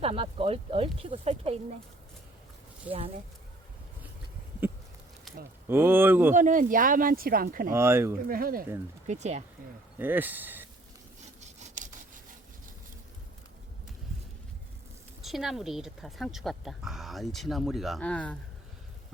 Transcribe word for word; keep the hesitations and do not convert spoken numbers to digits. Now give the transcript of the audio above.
막 얼, 얽히고 설켜 있네. 이 안에. 어이구. 이거는 야만치로 안 크네. 아이고. 하네. 됐네. 그치? 예스. 취나물이 이렇다. 상추 같다. 아, 이 취나물이가. 어.